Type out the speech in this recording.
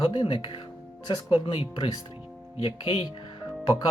Годинник – це складний пристрій, який показує.